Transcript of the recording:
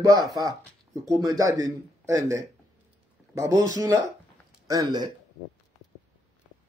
Gbọ́ àfa ìkómọjáde ni, ẹ̀ ǹlẹ́. Bàbá ń súná, ẹ̀ ǹlẹ́.